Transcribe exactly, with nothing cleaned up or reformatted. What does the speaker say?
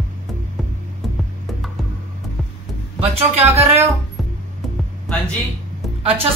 बच्चों क्या कर रहे हो? हाँ जी। अच्छा।